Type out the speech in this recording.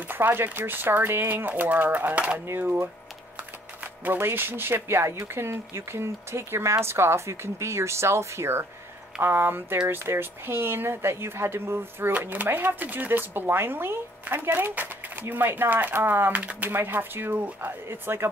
Project you're starting or a new relationship. Yeah, you can take your mask off. You can be yourself here. There's pain that you've had to move through, and you might have to do this blindly, I'm getting. You might not, you might have to, it's like a